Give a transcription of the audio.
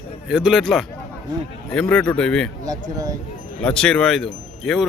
ఎద్దులు ఎట్లా, ఏం రేటు ఉంటాయి ఇవి? 1,25,000. ఏ ఊరు?